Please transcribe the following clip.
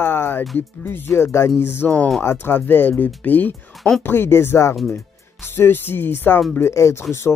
De plusieurs garnisons à travers le pays ont pris des armes. Ceux-ci semblent être